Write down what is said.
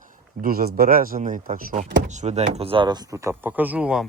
Дуже збережений, так що швиденько зараз тут покажу вам.